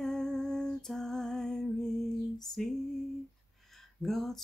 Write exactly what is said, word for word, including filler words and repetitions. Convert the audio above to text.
I receive God's.